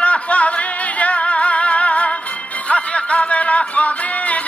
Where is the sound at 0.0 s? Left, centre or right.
Left.